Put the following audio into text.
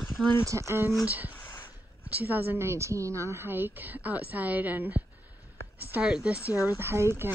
I wanted to end 2019 on a hike outside and start this year with a hike.